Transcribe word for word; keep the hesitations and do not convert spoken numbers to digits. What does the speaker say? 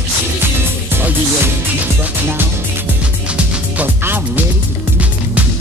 Are you ready to do something now? 'Cause I'm ready to do.